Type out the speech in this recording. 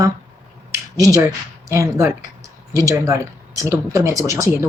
Ginger and garlic. Ginger and garlic. Tapos may turmeric siguro siya kasi yellow.